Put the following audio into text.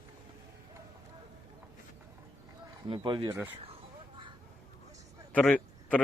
Не повіриш. Три.